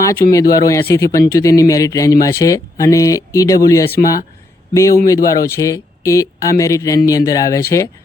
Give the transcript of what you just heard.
5 ઉમેદવારો 80થી 75ની મેરિટ રેન્જમાં છે અને ઈડબ્લ્યુએસમાં બે ઉમેદવારો છે એ આ મેરિટ રેન્જની અંદર આવે છે.